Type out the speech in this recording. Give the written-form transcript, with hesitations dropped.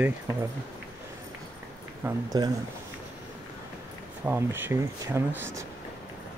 Whatever. And pharmacy, chemist.